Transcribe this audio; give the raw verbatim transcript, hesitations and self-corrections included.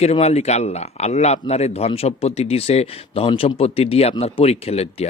মালিক আল্লাহ। আল্লাহ আপনারে ধন সম্পত্তি দিছে, ধন সম্পত্তি দিয়ে আপনার পরীক্ষা দিয়া।